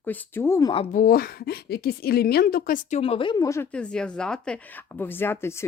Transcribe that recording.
Костюм або якийсь елемент до костюму, ви можете зв'язати або взяти цю.